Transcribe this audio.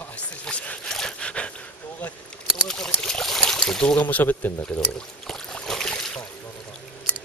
動画も喋ってんだけど。